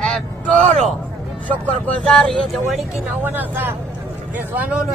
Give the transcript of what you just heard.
ټولو شکرګزار یې د وړکي نه ونه سه د ځوانانو.